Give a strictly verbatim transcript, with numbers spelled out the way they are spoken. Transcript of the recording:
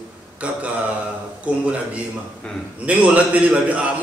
kaka nkombo na biema. Mm. Ndenge olateli babi ah.